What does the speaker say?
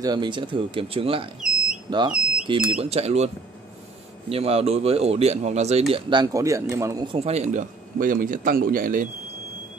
Giờ mình sẽ thử kiểm chứng lại. Đó, kìm thì vẫn chạy luôn. Nhưng mà đối với ổ điện hoặc là dây điện đang có điện nhưng mà nó cũng không phát hiện được. Bây giờ mình sẽ tăng độ nhạy lên.